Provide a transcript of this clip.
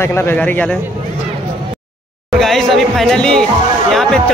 बेगारी गया। गाइस अभी फाइनली यहाँ पे।